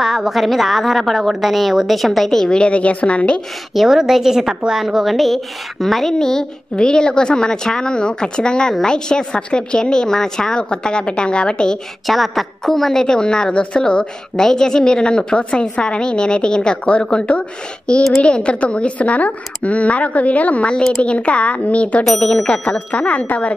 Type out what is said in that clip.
ఒకరి మీద ఆధారపడకూడదనే ఉద్దేశంతో అయితే ఈ వీడియో అయితే చేస్తున్నానండి. ఎవరు దయచేసి తప్పుగా అనుకోకండి. మరిన్ని వీడియోల కోసం మన ఛానల్ను ఖచ్చితంగా like, share, subscribe చేయండి. మన ఛానల్ కొత్తగా పెట్టాం కాబట్టి చాలా తక్కువ మంది అయితే ఉన్నారు దోస్తులు. దయచేసి మీరు నన్ను ప్రోత్సహిస్తారని నేనైతే కనుక కోరుకుంటూ ఈ వీడియో ఇంతటితో ముగిస్తున్నాను. మరొక వీడియోలో మళ్ళీ అయితే కనుక మీతోటి అయితే కనుక కలుస్తాను. అంతవరకు.